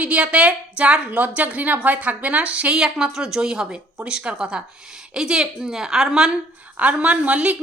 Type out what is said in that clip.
মিডিয়াতে যার লজ্জা ঘৃণা ভয় থাকবে না, সেই একমাত্র জয়ী হবে, পরিষ্কার কথা। এই যে আরমান মল্লিক।